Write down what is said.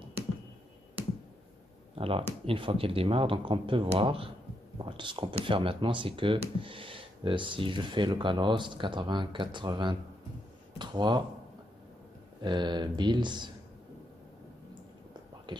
Alors, une fois qu'il démarre, donc on peut voir, tout ce qu'on peut faire maintenant, c'est que si je fais localhost 80 83 bills,